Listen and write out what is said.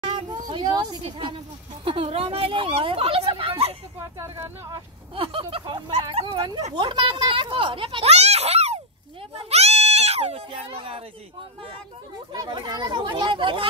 रमाइलो भयो। प्रचार गर्न फर्ममा आएको भन्नु, भोट माग्न आएको। नेपाली ट्याग लगाएर चाहिँ।